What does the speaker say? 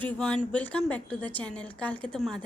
Everyone, welcome back to the channel. কালকে তো mother